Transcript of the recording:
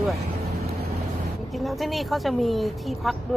ด้วย จริงๆแล้วที่นี่เขาจะมีที่พักด้วย